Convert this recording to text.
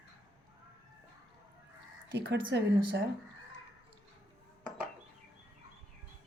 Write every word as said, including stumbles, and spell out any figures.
तिखट चवीनुसार.